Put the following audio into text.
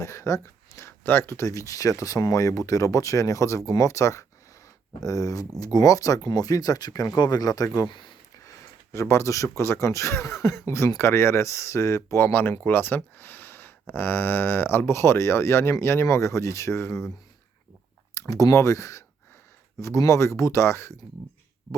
Tak? Tak jak tutaj widzicie, to są moje buty robocze. Ja nie chodzę w gumowcach, gumofilcach czy piankowych, dlatego że bardzo szybko zakończyłbym karierę z połamanym kulasem. Albo chory. Ja nie mogę chodzić w gumowych butach, bo